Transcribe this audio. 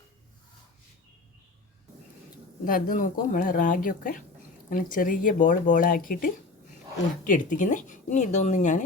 അത് നോക്കൂ, നമ്മളെ റാഗിയൊക്കെ അങ്ങനെ ചെറിയ ബോളാക്കിയിട്ട് ഉരുട്ടിയെടുത്തിക്കുന്നത്. ഇനി ഇതൊന്ന് ഞാൻ